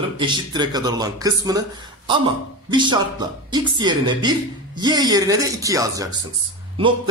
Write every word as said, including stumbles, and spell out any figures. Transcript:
Eşittire kadar olan kısmını, ama bir şartla x yerine bir, y yerine de iki yazacaksınız. Nokta.